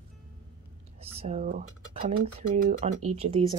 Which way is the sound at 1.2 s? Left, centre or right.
Centre.